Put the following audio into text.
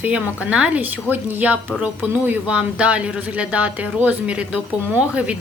Своєму каналі. Сьогодні я пропоную вам далі розглядати розміри допомоги від